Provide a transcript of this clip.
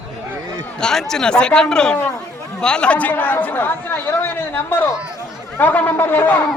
Kanchana second round Balaji Kanchana. 28 number. Token number 28.